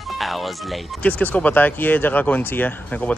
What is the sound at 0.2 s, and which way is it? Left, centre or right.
Speech, centre.